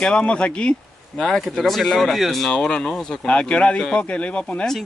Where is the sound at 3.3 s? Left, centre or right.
Left.